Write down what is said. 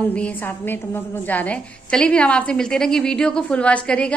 भी हैं साथ में, तो हम लोग जा रहे हैं। चलिए फिर हम आपसे मिलते रहेंगे, वीडियो को फुल वॉच करिएगा।